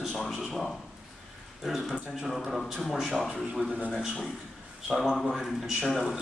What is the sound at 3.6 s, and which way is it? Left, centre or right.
Speech, right.